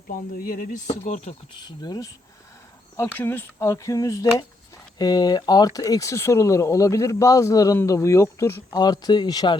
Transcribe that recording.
Toplandığı yere biz sigorta kutusu diyoruz. Akümüzde artı eksi soruları olabilir. Bazılarında bu yoktur. Artı işareti.